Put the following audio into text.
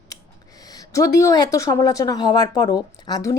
যদিও এত সমালোচনা হওয়ার পরও আধুনিক।